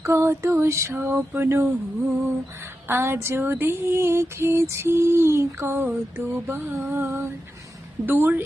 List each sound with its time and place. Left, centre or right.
0.0 s female singing: right
1.3 s speech: right
2.8 s female singing: right
8.0 s speech: right